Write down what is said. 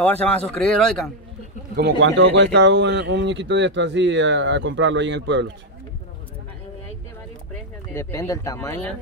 Favor, se van a suscribir, oigan. ¿Cómo cuánto cuesta un muñequito de esto así a comprarlo ahí en el pueblo? Depende del tamaño.